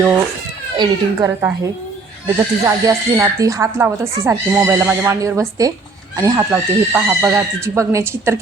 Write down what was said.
Editing करत आहे. जर ती जागी असली ना, ती हात लावत असते सारखी मोबाईलला. माझ्या मांडीवर बसते आणि हात लावते. हे पहा, बघा, तिची बघण्याची तर.